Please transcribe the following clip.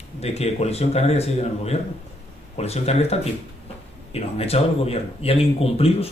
De que Coalición Canaria sigue en el gobierno. Coalición Canaria está aquí y nos han echado del gobierno y han incumplido.